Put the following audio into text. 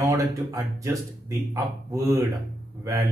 Order to adjust the upward value.